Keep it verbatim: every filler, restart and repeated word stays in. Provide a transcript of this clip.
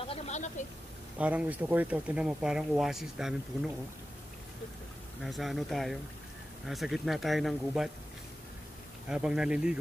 Baka naman anak eh. Parang gusto ko ito. Tingnan mo, parang oasis, daming puno oh. Nasa ano tayo? Nasa gitna tayo ng gubat. Habang naliligo.